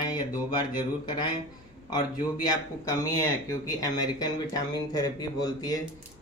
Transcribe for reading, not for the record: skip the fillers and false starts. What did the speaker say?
या 2 बार ज़रूर कराएं। और जो भी आपको कमी है, क्योंकि American vitamin therapy बोलती है।